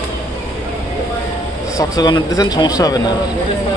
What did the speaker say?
চকচকানো দিতেছেন, সমস্যা হবে না।